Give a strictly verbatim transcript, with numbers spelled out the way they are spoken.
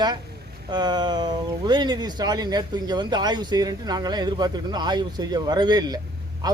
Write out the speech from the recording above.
உதயநிதி ஸ்டாலின் நேற்று இங்கே வந்து ஆய்வு செய்கிறேன்ட்டு நாங்கள்லாம் எதிர்பார்த்துக்கிட்டு இருந்தோம். ஆய்வு செய்ய வரவே இல்லை.